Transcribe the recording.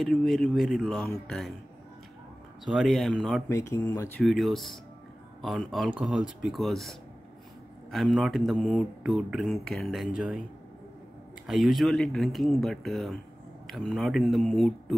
Very, very, very long time. Sorry, I am not making much videos on alcohols because I'm not in the mood to drink and enjoy. I usually drinking, but I'm not in the mood to.